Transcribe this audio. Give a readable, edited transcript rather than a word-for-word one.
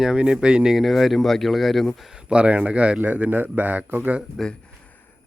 ഞാൻ പിന്നെ പെയിൻറ്റിങ്ങിന്റെ കാര്യം ബാക്കിയുള്ള കാര്യമൊന്നും പറയേണ്ട കാര്യമില്ല. ഇതിന്റെ ബാക്കൊക്കെ ഇത്.